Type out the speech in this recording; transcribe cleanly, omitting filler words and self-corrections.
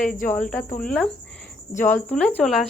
এই জলটা তুললাম, জল তুলে চলে।